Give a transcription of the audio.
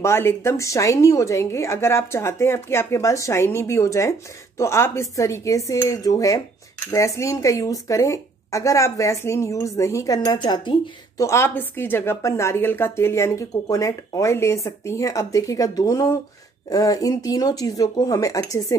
बाल एकदम शाइनी हो जाएंगे। अगर आप चाहते हैं कि आपके बाल शाइनी भी हो जाएं तो आप इस तरीके से जो है वैसलीन का यूज करें। अगर आप वैसलीन यूज नहीं करना चाहती तो आप इसकी जगह पर नारियल का तेल यानी कि कोकोनट ऑयल ले सकती हैं। अब देखिएगा दोनों इन तीनों चीजों को हमें अच्छे से